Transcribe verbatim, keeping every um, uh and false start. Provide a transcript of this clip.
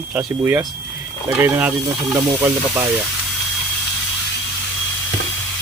Tsaka sibuyas. Lagay na natin itong sandamukal na papaya.